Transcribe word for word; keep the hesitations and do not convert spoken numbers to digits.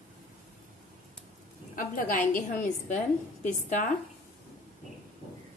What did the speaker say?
अब लगाएंगे हम इस पर पिस्ता।